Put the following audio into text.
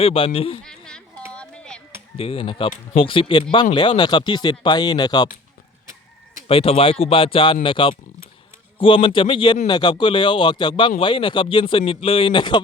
ยบัดนี้ เด้อนะครับ61บั้งแล้วนะครับ ที่เสร็จไปนะครับ ไปถวายครูบาอาจารย์นะครับ กลัวมันจะไม่เย็นนะครับ ก็เลยเอาออกจากบั้งไว้นะครับ เย็นสนิทเลยนะครับ